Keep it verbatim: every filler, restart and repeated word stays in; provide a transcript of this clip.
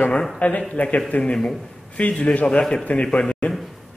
Commun avec la capitaine Nemo, fille du légendaire capitaine éponyme.